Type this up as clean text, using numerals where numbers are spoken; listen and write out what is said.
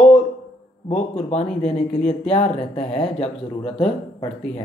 और वो कुर्बानी देने के लिए तैयार रहता है जब ज़रूरत पड़ती है।